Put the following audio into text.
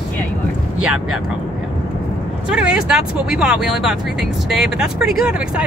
Yeah, you are. Yeah, probably, yeah. So anyways, that's what we bought. We only bought 3 things today, but that's pretty good. I'm excited.